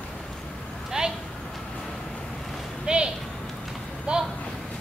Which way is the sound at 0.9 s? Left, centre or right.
Centre.